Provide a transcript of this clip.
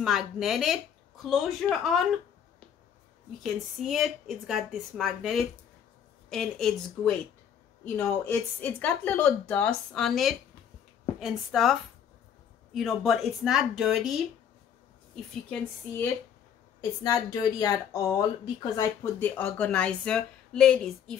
Magnetic closure on. You can see it. It's got this magnetic and it's great. You know, it's got little dust on it and stuff, you know, but it's not dirty. If you can see it, it's not dirty at all because I put the organizer. Ladies, if